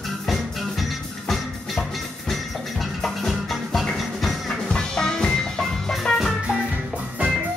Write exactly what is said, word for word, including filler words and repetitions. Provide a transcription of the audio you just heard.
(no speech)